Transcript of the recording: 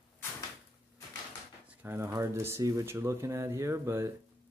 It's kind of hard to see what you're looking at here, but